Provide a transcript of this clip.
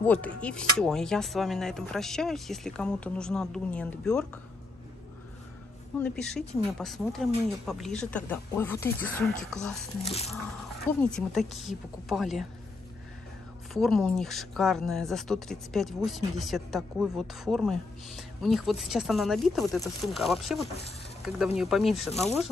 Вот и все. Я с вами на этом прощаюсь. Если кому-то нужна Dooney & Bourke, ну, напишите мне, посмотрим мы ее поближе тогда. Ой, вот эти сумки классные. Помните, мы такие покупали? Форма у них шикарная. За 135,80 такой вот формы. У них вот сейчас она набита, вот эта сумка. А вообще вот, когда в нее поменьше наложено,